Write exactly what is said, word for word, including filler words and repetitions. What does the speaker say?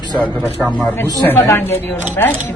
Yükseldi rakamlar bu sene. Urfa'dan geliyorum ben.